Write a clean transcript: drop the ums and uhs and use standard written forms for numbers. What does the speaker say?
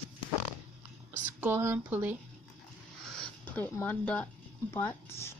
Let's go ahead and play. Play my dot bots.